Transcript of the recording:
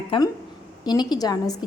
வணக்கம். இன்றைக்கி ஜானூஸ்.